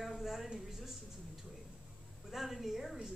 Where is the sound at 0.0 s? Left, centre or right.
Centre.